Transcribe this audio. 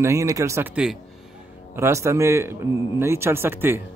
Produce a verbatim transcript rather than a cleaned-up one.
नहीं निकल सकते, रास्ता में नहीं चल सकते।